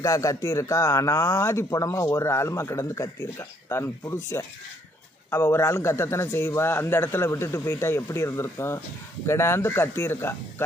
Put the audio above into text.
கத்தியிருக்கா, அனாதி பணமாக ஒரு ஆளுமா கிடந்து கத்தியிருக்கா. தன் புருஷன் அவள் ஒரு ஆளும் கத்தத்தானே செய்வா. அந்த இடத்துல விட்டுட்டு போயிட்டா எப்படி இருந்திருக்கும்? கிடந்து கத்தியிருக்கா.